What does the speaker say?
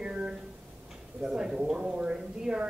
Is that a It's like door? Door, D R.